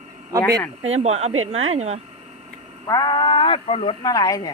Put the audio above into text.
เอาเบ็ดก็ยังบอกเอาเบ็ดมาใช่ไหม ป้าดปลาหลดมาหลายแท้